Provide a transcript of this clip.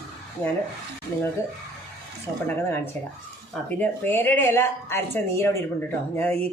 ഞാൻ നിങ്ങൾക്ക് സോപ്പുണ്ടാക്കുന്നത് കാണിച്ചു തരാം. പിന്നെ പേരയുടെ ഇല അരച്ച നീരവിടെ ഇരിപ്പുണ്ട് കേട്ടോ. ഞാൻ ഈ